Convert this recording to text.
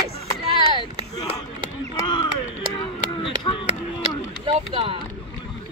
Yes, lads. Love that.